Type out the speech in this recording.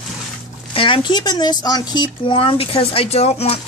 And I'm keeping this on keep warm because I don't want